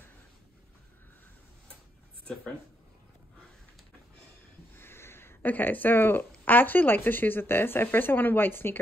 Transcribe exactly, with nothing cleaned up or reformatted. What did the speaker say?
It's different. Okay, so I actually like the shoes with this. At first I wanted white sneakers.